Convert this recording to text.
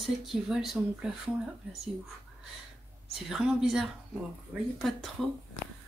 Qui vole sur mon plafond là, là c'est ouf. C'est vraiment bizarre. Bon, vous voyez pas trop.